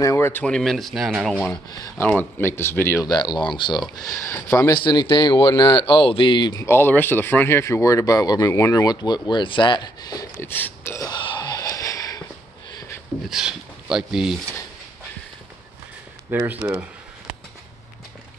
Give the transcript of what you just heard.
Man, we're at 20 minutes now, and I don't want to make this video that long. So if I missed anything or whatnot, oh, all the rest of the front here, if you're worried about, I mean, wondering where it's at, it's like there's the